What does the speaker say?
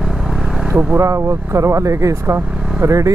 तो पूरा वर्क करवा लेके इसका रेडी।